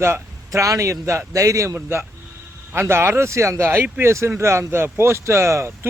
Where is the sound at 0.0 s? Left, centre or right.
Right.